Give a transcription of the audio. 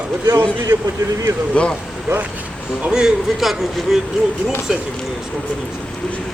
Вот я вас видел по телевизору. Да. Да? А вы как, вы друг с этим, с Компанийцем?